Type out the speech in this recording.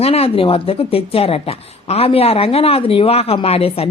రంగనాథుని వద్దకు తెచ్చారట. ఆమె ఆ రంగనాథుని వివాహం ఆడే.